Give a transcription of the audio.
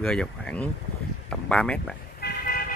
Rơi vào khoảng tầm 3 mét bạn.